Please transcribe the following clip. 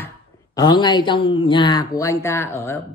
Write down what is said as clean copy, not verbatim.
Ở ngay trong nhà của anh ta ở.